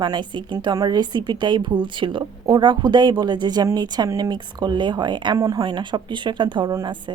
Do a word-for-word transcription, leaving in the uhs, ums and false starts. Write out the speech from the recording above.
বানাইছি, কিন্তু আমার রেসিপিটাই ভুল ছিল। ওরা হুদাই বলে যে যেমনি ইচ্ছা এমনি মিক্স করলে হয়, এমন হয় না, সব কিছু একটা ধরন আছে।